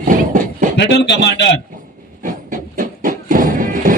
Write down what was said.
Platoon commander.